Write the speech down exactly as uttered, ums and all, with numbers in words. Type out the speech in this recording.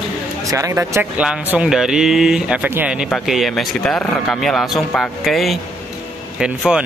Sekarang kita cek langsung dari efeknya. Ini pakai Y M S gitar, rekamnya langsung pakai handphone.